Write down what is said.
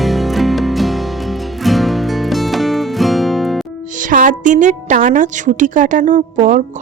7 দিনের টানা ছুটি কাটানোর পর।